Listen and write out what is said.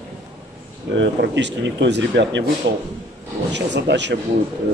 Практически никто из ребят не выпал. Сейчас задача будет.